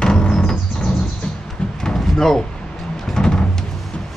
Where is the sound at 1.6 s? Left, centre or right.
Left.